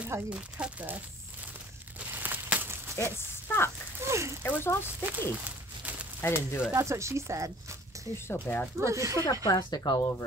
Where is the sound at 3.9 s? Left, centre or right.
Right.